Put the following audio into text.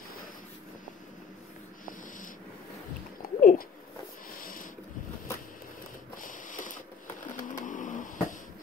Ooh.